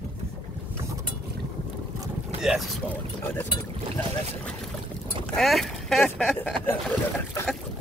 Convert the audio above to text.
Yeah, that's a small one. Oh, that's a big one. No, that's a.